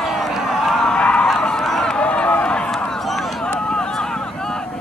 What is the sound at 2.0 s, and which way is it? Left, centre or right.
Run, left.